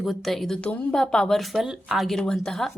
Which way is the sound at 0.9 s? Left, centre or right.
Centre.